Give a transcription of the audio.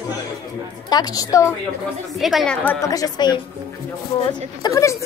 Так что прикольно. Вот, покажи свои. Вот. Да подожди.